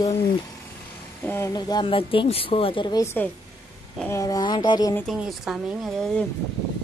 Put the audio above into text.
Don't do the things. So otherwise ant or anything is coming. அதாவது.